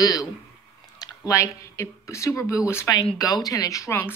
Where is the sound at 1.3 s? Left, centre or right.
Left.